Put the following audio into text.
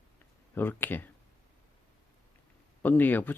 이렇게 번데기가.